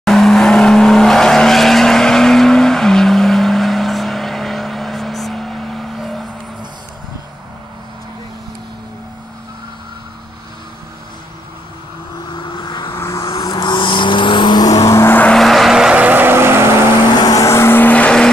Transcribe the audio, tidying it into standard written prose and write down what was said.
(no speech)